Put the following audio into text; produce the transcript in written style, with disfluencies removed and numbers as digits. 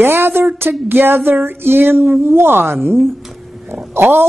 Gather together in one all.